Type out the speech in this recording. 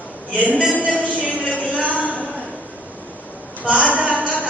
எந்தெந்த விஷயங்களுக்கெல்லாம் பாஜக.